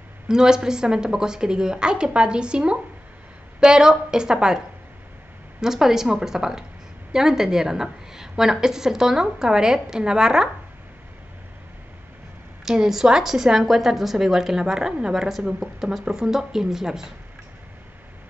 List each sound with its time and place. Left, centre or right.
0.3 s a woman's voice: centre
12.6 s a woman's voice: centre